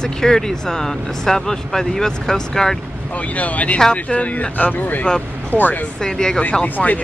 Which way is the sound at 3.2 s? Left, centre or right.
Left.